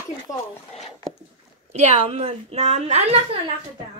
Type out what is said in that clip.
Phone. Yeah, I'm not gonna knock it down.